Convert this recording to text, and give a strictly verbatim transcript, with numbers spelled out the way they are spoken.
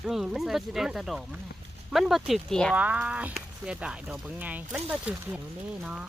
นี่มันบ่ ใส่สิได้แต่ดอกมันน่ะ มันบ่ถึกแดด ว้ายเสียดายดอกเป็นไง มันบ่ถึกแดด เดี๋ยวเล่เนาะ